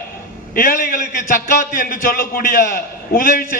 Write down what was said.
ஏழைகளுக்கு சக்காத்து என்று சொல்லக்கூடிய உதவி.